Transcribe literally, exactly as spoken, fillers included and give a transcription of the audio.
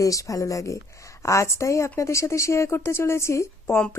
বেশ ভালো লাগে। আজ তাই আপনাদের সাথে শেয়ার করতে চলেছি পমফ্রেট।